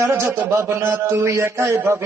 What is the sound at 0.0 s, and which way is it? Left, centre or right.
A man's voice, right.